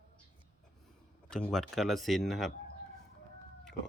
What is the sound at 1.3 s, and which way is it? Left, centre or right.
A man's voice, centre.